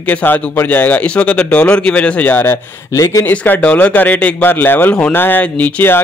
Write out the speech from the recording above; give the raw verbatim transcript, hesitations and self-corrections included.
के साथ ऊपर जाएगा। इस वक्त तो डॉलर की वजह से जा रहा है, लेकिन इसका डॉलर का रेट एक बार लेवल होना है, नीचे आ।